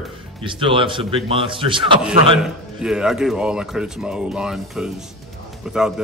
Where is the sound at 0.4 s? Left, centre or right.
Centre.